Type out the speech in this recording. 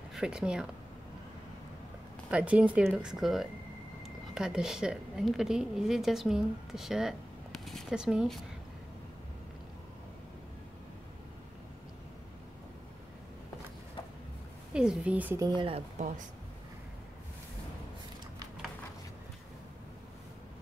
Freaks me out. But Jin still looks good. But the shirt, anybody? Is it just me? The shirt? Just me? This is V sitting here like a boss.